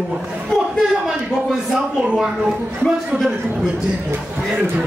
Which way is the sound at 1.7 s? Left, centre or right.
Centre.